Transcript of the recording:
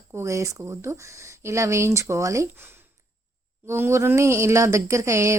తక్కువగా వేసుకోవద్దు. ఇలా వేయించుకోవాలి. గోంగూరని ఇలా దగ్గరికి.